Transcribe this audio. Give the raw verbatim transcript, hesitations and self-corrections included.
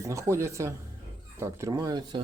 Знаходяться, так тримаються.